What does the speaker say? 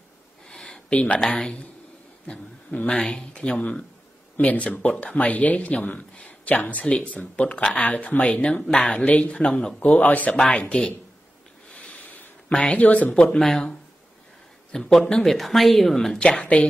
ពីម្ដាយម៉ែខ្ញុំមានសំពត់ថ្មីឯងខ្ញុំចង់ស្លៀកសំពត់ខោអាវថ្មីហ្នឹងដើរលេងក្នុងនគរឲ្យសប្បាយគេម៉ែយកសំពត់មកសំពត់ហ្នឹងវាថ្មីមិនចាស់ទេ។